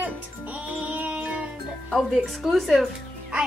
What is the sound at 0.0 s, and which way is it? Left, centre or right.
Music, right.